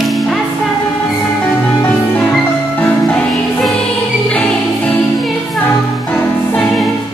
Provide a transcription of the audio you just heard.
As feathers. Amazing Maisie, it's all for sale.